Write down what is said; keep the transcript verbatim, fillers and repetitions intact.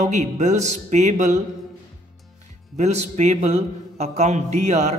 होगी? Bills payable, bills payable account D R.